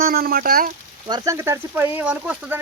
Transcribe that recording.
అనమాట. వర్షంకి తడిసిపోయి వణుకు వస్తుంది.